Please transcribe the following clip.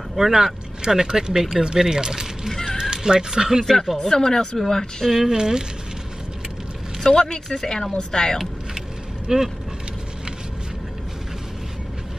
We're not trying to clickbait this video like some people. Someone else we watch. So what makes this animal style?